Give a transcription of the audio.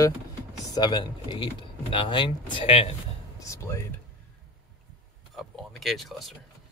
7, 8, 9, 10 displayed up on the gauge cluster.